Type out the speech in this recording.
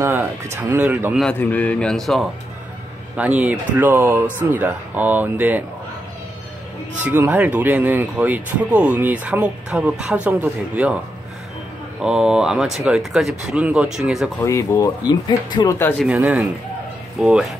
그 장르를 넘나들면서 많이 불렀습니다. 근데 지금 할 노래는 거의 최고 음이 3옥타브 파 정도 되고요. 아마 제가 여태까지 부른 것 중에서 거의 뭐 임팩트로 따지면은 뭐